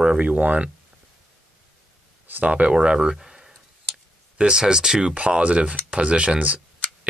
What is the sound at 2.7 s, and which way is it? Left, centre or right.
Speech, right.